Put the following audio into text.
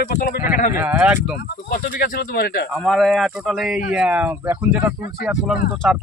95 packet হবে। হ্যাঁ, একদম। তো কত বিঘা ছিল তোমার এটা? আমার টোটাল এই এখন যেটা তুলছি আর তোলার মতো 4।